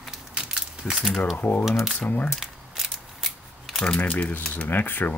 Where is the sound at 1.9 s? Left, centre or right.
Left.